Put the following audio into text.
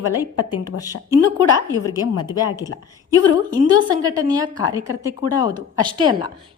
28 ವರ್ಷ. ಇನ್ನೂ ಕೂಡ ಇವರಿಗೆ ಮದುವೆ ಆಗಿಲ್ಲ. ಇವರು ಹಿಂದೂ ಸಂಘಟನೆಯ ಕಾರ್ಯಕರ್ತೆ ಕೂಡ ಹೌದು. ಅಷ್ಟೇ ಅಲ್ಲ.